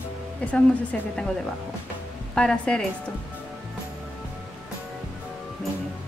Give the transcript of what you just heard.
Esa necesidad que tengo debajo. Para hacer esto. Miren.